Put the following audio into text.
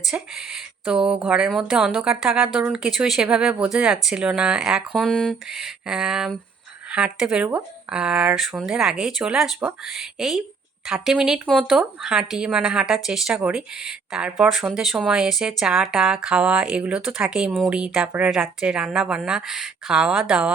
তো ঘরের মধ্যে অন্ধকার থাকার দরুন কিছুই সেভাবে বোঝা যাচ্ছিল না। এখন হাঁটতে বেরোবো আর সন্ধ্যের আগেই চলে আসবো। এই 30 মিনিট মতো হাঁটি, মানে হাঁটার চেষ্টা করি। তারপর সন্ধ্যের সময় এসে চা টা খাওয়া এগুলো তো থাকেই, মুড়ি, তারপরে রাত্রে রান্না বান্না, খাওয়া দাওয়া।